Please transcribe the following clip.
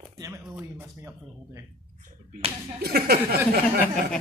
Damn it, Lily, you messed me up for the whole day. That would be.